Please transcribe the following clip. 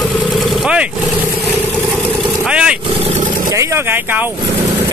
Ê ê ê, chỉ cho gài cầu.